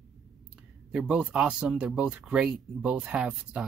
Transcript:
They're both awesome. They're both great. Both have